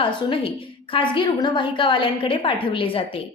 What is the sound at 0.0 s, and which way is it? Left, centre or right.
A woman's voice, left.